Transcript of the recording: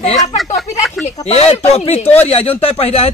अपन टोपी रख ले, ए, टोपी तोर या, जोन तै पहिरा है।